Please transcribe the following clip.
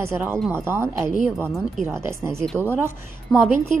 Nəzərə almadan Əliyevanın iradəsinə zidd olaraq mobil.